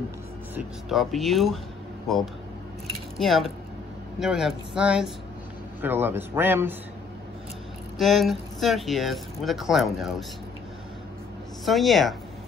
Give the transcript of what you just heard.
6W. Well, yeah, but there we have the size. Gonna love his rims. Then there he is with a clown nose. So yeah.